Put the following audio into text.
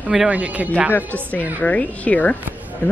And we don't want to get kicked out. You have to stand right here.